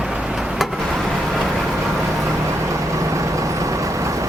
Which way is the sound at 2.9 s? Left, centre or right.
Right.